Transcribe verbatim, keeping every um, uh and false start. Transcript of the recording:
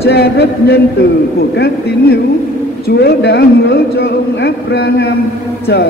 Cha rất nhân từ của các tín hữu, Chúa đã hứa cho ông Abraham trở.